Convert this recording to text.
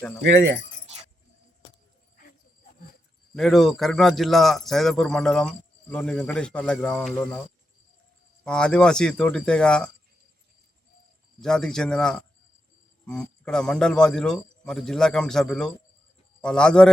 నేడు కరీంనగర్ జిల్లా సైదాపూర్ మండలంలోని వెంకటేశ్వర్ల గ్రామంలో మా ఆదివాసీ తోటితెగ జాతికి చెందిన ఇక్కడ మండల బాధ్యులు మరియు జిల్లా కమిటీ సభ్యులు వాళ్ళ ఆధ్వర్యంలో.